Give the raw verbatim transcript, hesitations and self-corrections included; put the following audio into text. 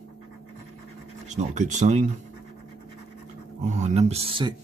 It's not a good sign. Oh, number six.